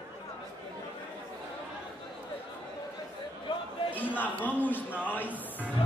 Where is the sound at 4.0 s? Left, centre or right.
Left.